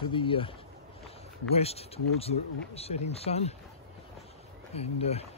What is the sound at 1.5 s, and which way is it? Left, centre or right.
Speech, centre.